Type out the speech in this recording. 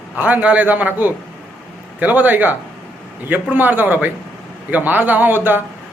ఆహం కాలేదా మనకు? తెలియదా? ఇక ఎప్పుడు మారుదాం రా భయ్? ఇక మారదామా వద్దా?